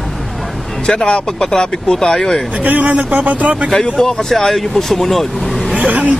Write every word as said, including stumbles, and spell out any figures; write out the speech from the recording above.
Sir, nakakapagpa-traffic po tayo eh. Eh kayo nga nagpapatraffic. Kayo po kasi ayaw niyo po sumunod. Eh, ang